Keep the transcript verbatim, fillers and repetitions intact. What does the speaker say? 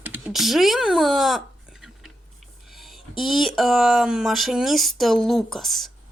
Джим е, і е, машиніст Лукас.